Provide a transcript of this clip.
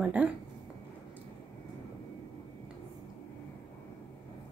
అనమాట.